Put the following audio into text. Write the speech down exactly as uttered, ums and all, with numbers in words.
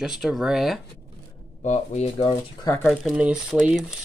Just a rare, but we are going to crack open these sleeves.